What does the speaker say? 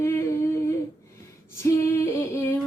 세월.